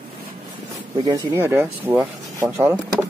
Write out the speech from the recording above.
Bagian sini ada sebuah konsol.